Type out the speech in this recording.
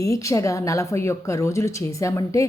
దీక్షగా 41 రోజులు చేశామంటే.